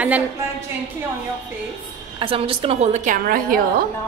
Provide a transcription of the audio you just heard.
And then apply gently on your face. So I'm just going to hold the camera here.